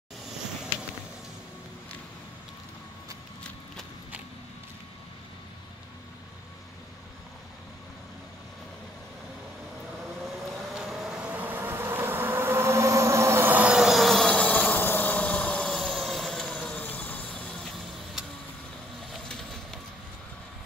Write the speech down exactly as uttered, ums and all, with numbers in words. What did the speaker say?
(no speech)